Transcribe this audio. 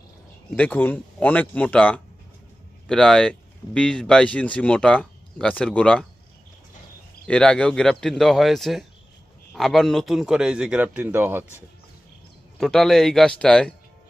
দেখুন অনেক মোটা, প্রায় 20-22 ইঞ্চি মোটা গাছের গোড়া। এর আগেও গ্রাফটিং দেওয়া হয়েছে, আবার নতুন করে এই যে গ্রাফটিং দেওয়া হচ্ছে। টোটালে এই গাছটায়